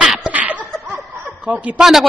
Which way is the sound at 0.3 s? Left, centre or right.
Right.